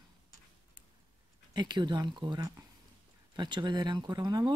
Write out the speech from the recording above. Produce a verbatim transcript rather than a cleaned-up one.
e chiudo ancora. Faccio vedere ancora una volta.